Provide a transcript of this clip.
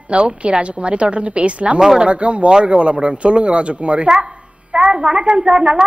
Okay ராஜகுமாரி, தொடர்ந்து பேசலாம். அம்மா வணக்கம், வாழ்க வளமுடன். சொல்லுங்க ராஜகுமாரி. சார் வணக்கம் சார், நல்லா.